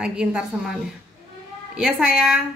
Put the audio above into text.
Lagi ntar sama dia. Iya sayang.